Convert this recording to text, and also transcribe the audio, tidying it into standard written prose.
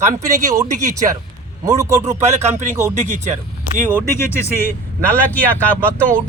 కంపెనీకి వడ్డీకి ఇచ్చారు. 3 కోట్ల రూపాయలు కంపెనీకి వడ్డీకి ఇచ్చారు. ఈ వడ్డీకి ఇచ్చేసి నల్లకి మొత్తం వడ్డీ.